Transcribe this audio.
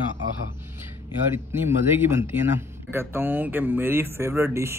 आहा यार, इतनी मज़े की बनती है ना। कहता हूँ कि मेरी फेवरेट डिश।